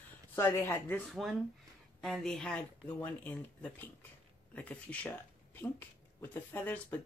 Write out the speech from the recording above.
So they had this one, and they had the one in the pink, like a fuchsia pink with the feathers, but